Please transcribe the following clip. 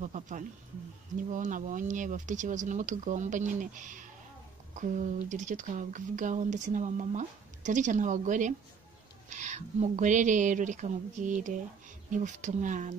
Abapapa nibo nabonye bafite ikibazo, nibo tugomba nyine kugira icyo twabavugaho, ndetse n'abamama, cyane cyane abagore. Umugore rero, reka nkubwire, niba ufite umwana.